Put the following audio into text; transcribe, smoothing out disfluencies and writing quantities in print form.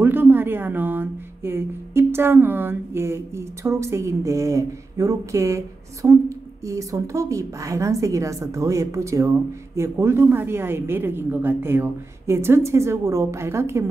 골드마리아는 예, 잎장은 예, 이 초록색인데 요렇게 이 손톱이 빨간색이라서 더 예쁘죠. 예, 골드마리아의 매력인 것 같아요. 예, 전체적으로 빨갛게.